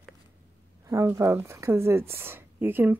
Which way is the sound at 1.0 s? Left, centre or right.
Right.